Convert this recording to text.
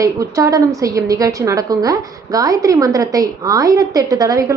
உச்சாடனம் செய்யும் நிகழ்ச்சி நடக்குங்க. காயத்ரி மந்திரத்தை 1008 தடவைகள்.